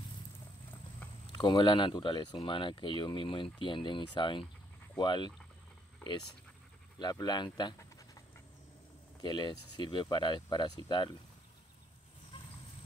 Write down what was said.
Cómo es la naturaleza humana, que ellos mismos entienden y saben cuál es la planta que les sirve para desparasitarlo.